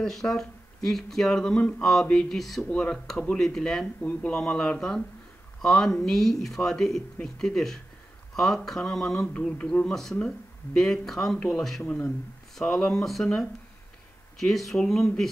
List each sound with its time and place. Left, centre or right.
0.0 s speech: centre
4.0 s speech: left
10.8 s speech: centre
11.8 s speech: centre
14.7 s speech: centre